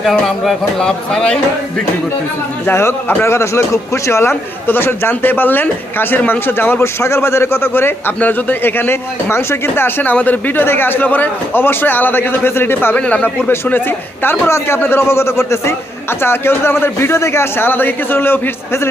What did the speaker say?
কারণ আমরা এখন লাভ ছাড়াই বিক্রি করতেছি। যাই হোক, আপনার কথা শুনে খুব খুশি হলাম। তো দর্শক, জানতে পারলেন খাসির মাংস জামালপুর সকাল বাজারে কত করে। আপনারা যদি এখানে মাংস কিনতে আসেন, আমাদের ভিডিও দেখে আসলে পরে অবশ্যই আলাদা কিছু ফেসিলিটি পাবেন, এটা আমরা পূর্বে শুনেছি, তারপর আজকে আপনাদের অবগত করতেছি। আচ্ছা, কেউ যদি আমাদের ভিডিও দেখে আসে, আলাদা কিছু হলেও ফেসিলিটি।